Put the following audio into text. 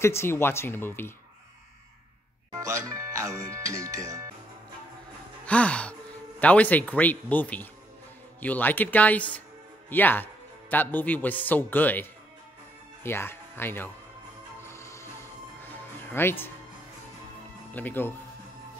Continue watching the movie. 1 hour later. Ah, that was a great movie. You like it, guys? Yeah, that movie was so good. Yeah, I know. Alright. Let me go.